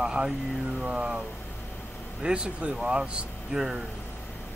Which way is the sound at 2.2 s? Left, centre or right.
Centre.